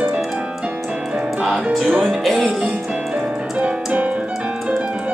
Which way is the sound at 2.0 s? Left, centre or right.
Centre.